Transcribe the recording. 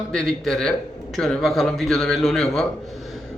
Dedikleri. Şöyle bakalım videoda belli oluyor mu?